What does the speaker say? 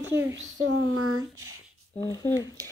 Thank you so much.